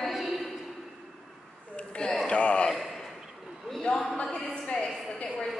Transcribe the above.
Good dog. Don't look at his face. Look at where you